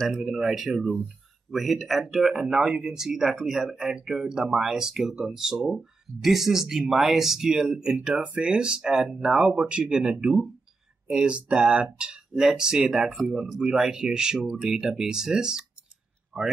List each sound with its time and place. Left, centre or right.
0.1 s speech: centre
2.4 s speech: centre
8.2 s speech: right